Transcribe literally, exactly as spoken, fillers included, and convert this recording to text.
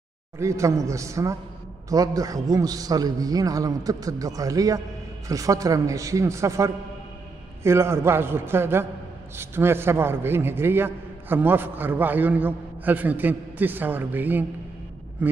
خريطة مجسمة توضح هجوم الصليبيين على منطقة الدقهلية في الفترة من عشرين صفر إلى أربعة ذو القعدة ستمائة وسبعة وأربعين هجرية، الموافق أربعة يونيو ألف ومئتين وتسعة وأربعين.